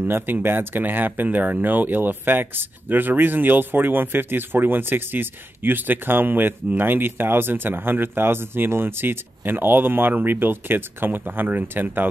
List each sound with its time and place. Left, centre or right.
0.0 s speech: right